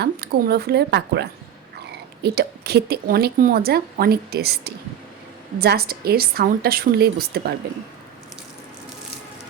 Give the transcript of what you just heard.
কুমড়ো ফুলের পাকোড়া। এটা খেতে অনেক মজা, অনেক টেস্টি। জাস্ট এর সাউন্ডটা শুনলেই বুঝতে পারবেন।